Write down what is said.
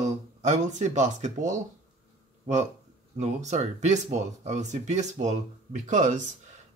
I will say basketball. Well, no, sorry, baseball. I will say baseball because